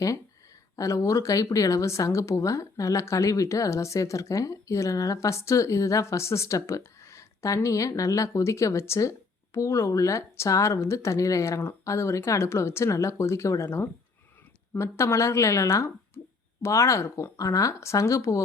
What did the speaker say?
அதில் ஒரு கைப்பிடி அளவு சங்குப்பூவை நல்லா கழுவிட்டு அதில் சேர்த்துருக்கேன். இதில் நல்லா இதுதான் ஃபஸ்ட்டு ஸ்டெப்பு. தண்ணியை நல்லா கொதிக்க வச்சு பூவில் உள்ள சாறு வந்து தண்ணியில் இறங்கணும். அது வரைக்கும் அடுப்பில் வச்சு நல்லா கொதிக்க விடணும். மற்ற மலர்களெல்லாம் வாடை இருக்கும், ஆனால் சங்குப்பூவை.